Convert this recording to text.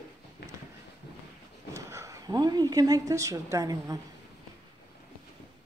Well, you can make this your dining room.